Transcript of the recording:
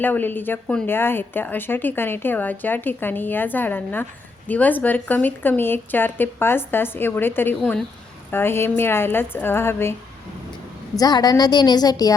लावलेली ज्या कुंड्या आहेत त्या अशा ठिकाणी ठेवा ज्या ठिकाणी या झाडांना दिवसभर कमीत कमी एक 4 ते 5 तास एवढे तरी ऊन हे मिळायलाच हवे. झाडांना देण्यासाठी.